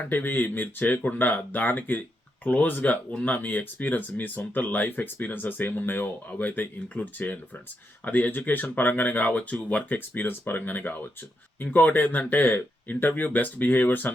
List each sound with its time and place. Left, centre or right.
0.0 s speech: left